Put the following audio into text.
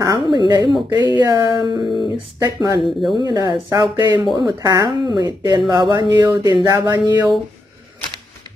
Tháng mình lấy một cái statement giống như là sao kê mỗi một tháng mình tiền vào bao nhiêu, tiền ra bao nhiêu.